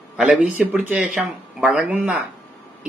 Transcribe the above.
വല വീശിപ്പിടിച്ച ശേഷം വഴങ്ങുന്ന.